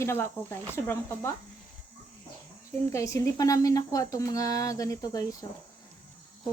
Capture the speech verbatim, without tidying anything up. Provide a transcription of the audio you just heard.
Ginawa ko, guys. Sobrang taba. So yun guys, hindi pa namin nakuha itong mga ganito, guys. Oh.